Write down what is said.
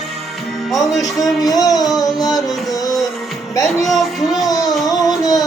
Alıştım yıllardır ben yokluğuna.